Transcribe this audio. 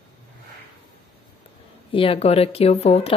E agora aqui eu vou